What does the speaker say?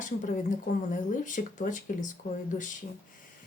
Провідником у найглибші точки людської душі.